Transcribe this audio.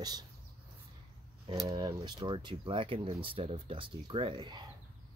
And restored to blackened instead of dusty gray.